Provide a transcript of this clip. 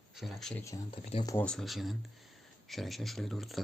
Şöyle arkadaşlar, ekranın tabii de Forza ışığının. Şöyle arkadaşlar, şuraya doğru tutalım.